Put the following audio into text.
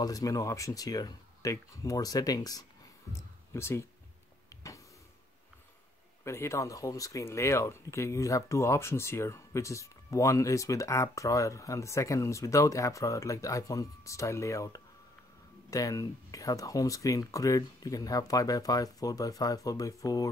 All these menu options here. Take more settings. You see, when you hit on the home screen layout, you have two options here, which is one is with app drawer and the second one is without app drawer, like the iPhone style layout. Then you have the home screen grid. You can have 5x5, 4x5, 4x4.